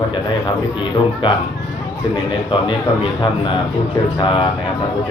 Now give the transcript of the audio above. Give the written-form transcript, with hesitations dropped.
ก็จะได้ทำพิธีร่วมกัน ซึ่งในตอนนี้ก็มีท่านผู้เชี่ยวชาญนะครับท่านผู้